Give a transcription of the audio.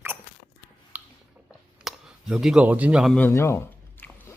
여기가 어디냐 하면요.